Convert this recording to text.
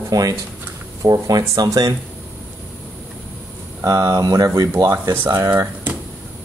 4 point something. Whenever we block this IR.